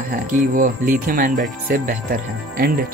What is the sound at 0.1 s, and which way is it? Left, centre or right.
Speech, right.